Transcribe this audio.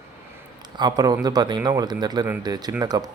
அப்புறம் வந்து பார்த்திங்கன்னா உங்களுக்கு இந்த இடத்துல ரெண்டு சின்ன கப்.